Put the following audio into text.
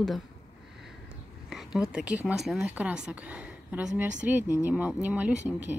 Вот таких масляных красок. Размер средний, не малюсенький.